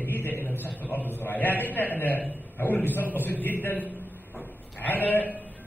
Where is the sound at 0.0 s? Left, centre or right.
Left.